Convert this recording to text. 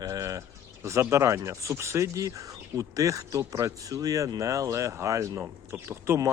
Забирання субсидій у тих, хто працює нелегально. Тобто, хто має